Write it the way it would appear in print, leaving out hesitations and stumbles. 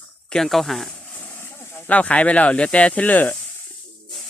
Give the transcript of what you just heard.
เครื่อง95เล่าขายไปแล้วเหลือแต่เทรลเลอร์